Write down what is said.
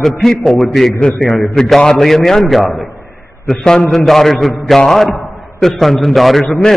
Of people would be existing on earth, the godly and the ungodly, the sons and daughters of God, the sons and daughters of men.